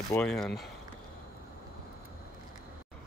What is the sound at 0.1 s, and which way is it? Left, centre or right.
Speech, centre.